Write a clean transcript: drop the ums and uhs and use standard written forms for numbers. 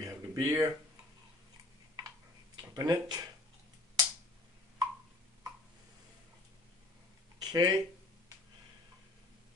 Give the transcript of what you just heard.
We have the beer. Open it. Okay.